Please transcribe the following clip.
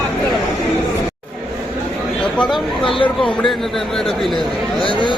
പടം നല്ലൊരു comedy എന്റർടൈനറായിട്ട് feel ചെയ്തത്. അതായത്